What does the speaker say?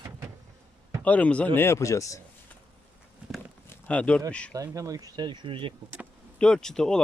Arımıza ne yapacağız? Ha, 4'müş. Çıtaymış ama 3 ise düşürecek bu. 4 çıta olan.